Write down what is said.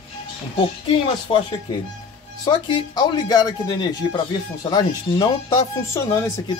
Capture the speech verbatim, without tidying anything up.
Um pouquinho mais forte que aquele. Só que ao ligar aqui da energia para ver funcionar, gente, não tá funcionando esse aqui.